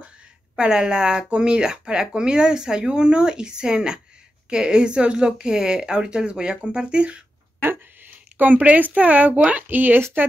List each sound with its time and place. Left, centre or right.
0.6 s speech: centre
8.4 s speech: right